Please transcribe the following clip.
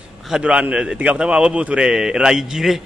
Ka duraan itti gaafatamaa WBO ture irraa jijjiiree.